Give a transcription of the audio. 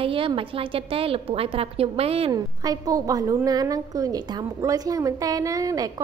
មិនបាច់ខ្លាចចិត្តទេ លោកពូអាចប្រាប់ខ្ញុំបាន។ ហើយពូរបស់លូណាហ្នឹងគឺនិយាយថាមុខលុយខ្លាំងមែនតើណា ដែល